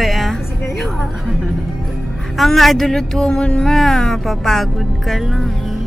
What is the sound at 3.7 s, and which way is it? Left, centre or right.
Speech, centre.